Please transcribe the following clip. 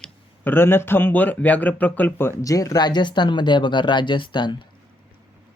रणथंबोर व्याघ्र प्रकल्प जे राजस्थानमध्ये आहे बघा, राजस्थान.